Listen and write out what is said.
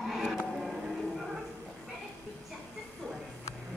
Credit Rejectosaurus.